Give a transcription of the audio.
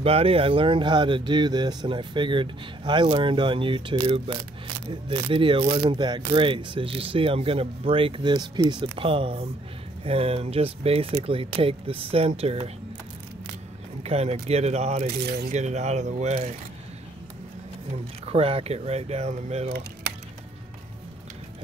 Everybody, I learned how to do this, and I figured I learned on YouTube, but the video wasn't that great. So as you see, I'm going to break this piece of palm and just basically take the center and kind of get it out of here and get it out of the way and crack it right down the middle.